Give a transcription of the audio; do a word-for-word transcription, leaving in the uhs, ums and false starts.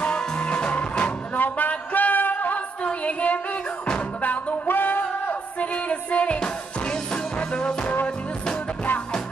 And all my girls, do you hear me? All around the world, city to city. Cheers to my girls, four deuce to the guys.